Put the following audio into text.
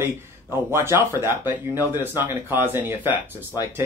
Oh, watch out for that, but you know that it's not going to cause any effects. It's like